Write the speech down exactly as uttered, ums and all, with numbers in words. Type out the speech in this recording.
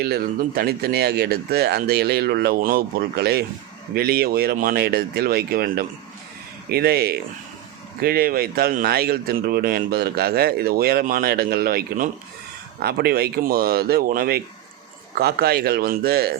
இலையிலிருந்தும் தனித்தனியாக எடுத்து அந்த இலையில் உள்ள உணவுப் பொருட்களை வெளியே உயரமான இடத்தில் வைக்க வேண்டும். இதை கீழே வைத்தால் நாய்கள் தின்றுவிடும் என்பதற்காக இதை உயரமான இடங்களில் வைக்கணும். அப்படி வைக்கும்போது உணவை காக்காய்கள் வந்து.